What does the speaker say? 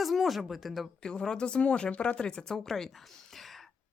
Зможе бити до Білгороду, зможе, імператриця, це Україна.